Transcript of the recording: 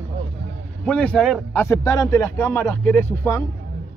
¿Puedes saber, aceptar ante las cámaras que eres su fan?